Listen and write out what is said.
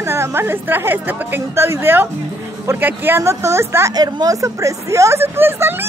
Nada más les traje este pequeñito video porque aquí ando, todo está hermoso, precioso, todo está lindo.